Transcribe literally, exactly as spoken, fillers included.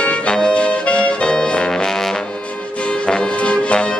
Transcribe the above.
(no speech)